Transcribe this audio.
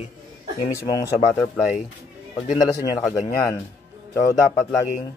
Yung mismong sa butterfly, pag dinala sa inyo nakaganyan. So dapat laging